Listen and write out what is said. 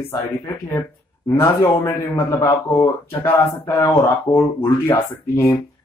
Side effect है Nazia vomiting, मतलब आपको चक्कर आ सकता है और आपको उल्टी आ सकती है।